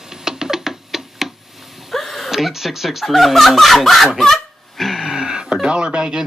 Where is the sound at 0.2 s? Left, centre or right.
Centre.